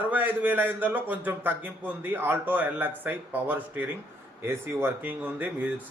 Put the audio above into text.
65,500లో కొంచెం తగ్గింపు ఉంది. Alto LXI, power steering, AC working ఉంది, మ్యూజిక్.